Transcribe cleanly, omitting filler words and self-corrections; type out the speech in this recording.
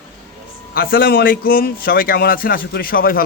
আসসালামু আলাইকুম, সবাই কেমন আছেন? আশা করি সবাই ভালো।